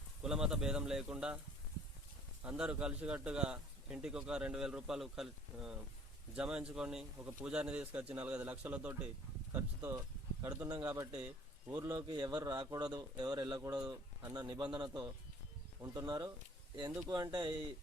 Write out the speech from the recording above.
కులమత భేదం లేకుండా అందరూ కలిసికట్టుగా ఇంటికి ఒక 2000 రూపాయలు జమాయించుకొని ఒక పూజారిని తీసుకొచ్చి 4-5 లక్షలతోటి ఖర్చుతో కడుతున్నాం. కాబట్టి ఊర్లోకి ఎవరు రాకూడదు, ఎవరు వెళ్ళకూడదు అన్న నిబంధనతో ఉంటున్నారు. ఎందుకు అంటే ఈ